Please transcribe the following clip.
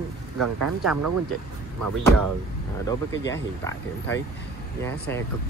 Gần 800 đó quý anh chị. Mà bây giờ đối với cái giá hiện tại thì em thấy giá xe cực.